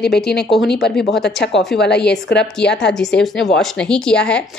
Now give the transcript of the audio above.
मेरी बेटी ने कोहनी पर भी बहुत अच्छा कॉफ़ी वाला ये स्क्रब किया था जिसे उसने वॉश नहीं किया है।